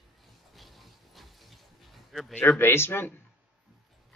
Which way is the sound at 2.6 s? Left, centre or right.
Left.